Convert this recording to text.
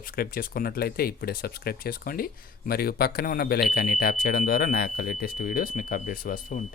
Subscribe చేసుకున్నట్లయితే ఇప్పుడే subscribe చేసుకోండి. మరియు పక్కనే ఉన్న బెల్ ఐకాన్ని ట్యాప్ చేయడం ద్వారా నా యొక్క లేటెస్ట్ వీడియోస్ మీకు అప్డేట్స్ వస్తూ ఉంటాయి.